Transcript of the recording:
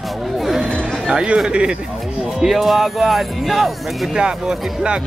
Are you it? You want to go on now? Make we talk about the flag.